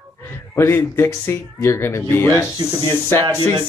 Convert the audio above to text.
What do you, Dixie? You're going to be You wish you could be as sexy fabulous.